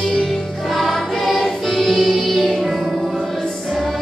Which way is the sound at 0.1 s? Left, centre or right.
Centre.